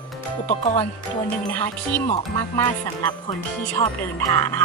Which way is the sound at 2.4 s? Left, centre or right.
Centre.